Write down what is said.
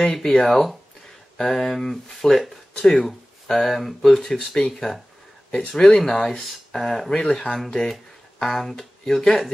JBL Flip2 Bluetooth speaker. It's really nice, really handy, and you'll get